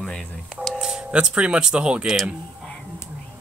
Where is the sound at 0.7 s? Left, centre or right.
Centre.